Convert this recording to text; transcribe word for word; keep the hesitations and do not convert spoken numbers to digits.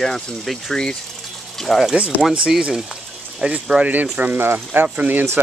Down some big trees. Uh, this is one season. I just brought it in from uh, out from the inside.